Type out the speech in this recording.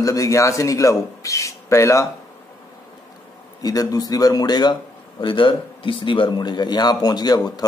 मतलब यहां से निकला वो पहला, इधर दूसरी बार मुड़ेगा और इधर तीसरी बार मुड़ेगा, यहां पहुंच गया वो।